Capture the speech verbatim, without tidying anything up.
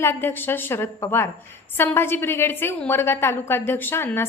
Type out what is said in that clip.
जिल्हाध्यक्ष शरद पवार, संभाजी ब्रिगेडचे उमरगा तालुकाध्यक्ष अण्णा.